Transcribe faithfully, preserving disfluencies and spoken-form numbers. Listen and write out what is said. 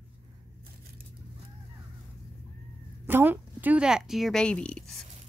Don't do that to your babies.